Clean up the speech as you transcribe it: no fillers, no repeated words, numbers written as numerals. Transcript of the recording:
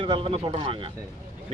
தானே சொல்கிறோம் நாங்கள்.